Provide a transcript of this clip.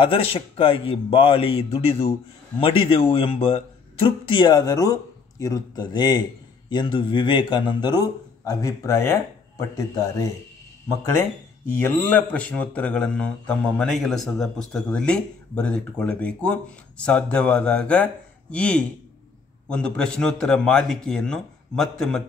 ಆದರ್ಶಕ್ಕಾಗಿ ಬಾಳಿ ದುಡಿದು ಮಡಿದೆವು ಎಂಬ ತೃಪ್ತಿಯಾದರೂ ಇರುತ್ತದೆ ಎಂದು ವಿವೇಕಾನಂದರು ಅಭಿಪ್ರಾಯ ಪಟ್ಟಿದ್ದಾರೆ. ಮಕ್ಕಳೇ, ಈ ಎಲ್ಲ ಪ್ರಶ್ನೋತ್ತರಗಳನ್ನು ತಮ್ಮ ಮನೆಗೆಲಸದ ಪುಸ್ತಕದಲ್ಲಿ ಬರೆದಿಟ್ಟುಕೊಳ್ಳಬೇಕು. ಸಾಧ್ಯವಾದಾಗ ಈ ಒಂದು ಪ್ರಶ್ನೋತ್ತರ ಮಾಲಿಕೆಯನ್ನು ಮತ್ತೆ ಮತ್ತೆ.